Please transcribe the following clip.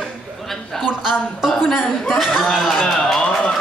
Kunanta. Oh, Kunanta. Oh.